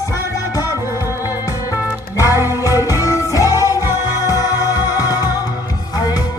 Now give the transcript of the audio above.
살아가는 나의 인생아.